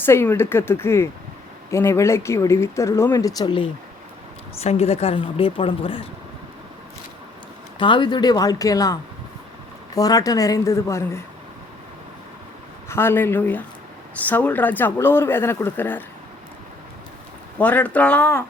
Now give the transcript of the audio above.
செய்யும் இடுக்கத்துக்கு என்னை விலக்கி விடுவித்தருளும் என்று சொல்லி சங்கீதக்காரன் அப்படியே புலம்புகிறார். தாவீதுடைய வாழ்க்கையெல்லாம் போராட்டம் நிறைந்தது பாருங்க. ஹல்லேலூயா. சவுல் ராஜா அவ்வளோ ஒரு வேதனை கொடுக்குறார். போகிற இடத்துலலாம்.